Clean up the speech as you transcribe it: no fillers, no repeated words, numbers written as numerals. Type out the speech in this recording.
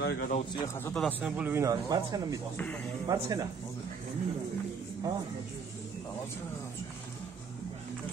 გადავწიე ხა ცოტა დასვენებული ვინ არის? მარცხენა მიდის. მარცხენა. აა. მარცხენა.